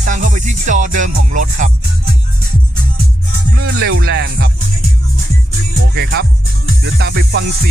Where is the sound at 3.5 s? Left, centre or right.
Right.